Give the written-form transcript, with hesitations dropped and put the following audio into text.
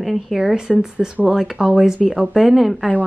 In here, since this will like always be open, and I want